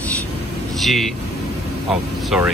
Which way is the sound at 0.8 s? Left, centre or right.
Centre.